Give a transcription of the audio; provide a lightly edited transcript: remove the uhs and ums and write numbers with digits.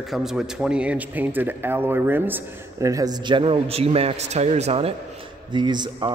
It comes with 20-inch painted alloy rims, and it has General GMAX tires on it. These